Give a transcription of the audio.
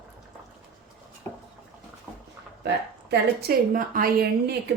അപ്പം തിളച്ച് കഴിയുമ്പോൾ ആ എണ്ണയൊക്കെ